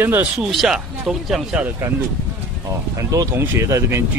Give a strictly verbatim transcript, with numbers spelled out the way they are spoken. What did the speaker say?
边的树下都降下了甘露，哦，很多同学在这边聚。